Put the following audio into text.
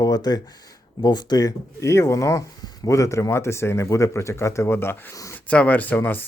Бовти, і воно буде триматися і не буде протікати вода. Ця версія у нас.